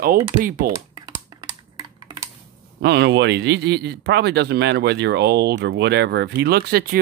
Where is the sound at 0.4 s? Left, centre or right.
Right.